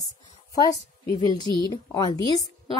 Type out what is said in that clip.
First, we will read all these lines.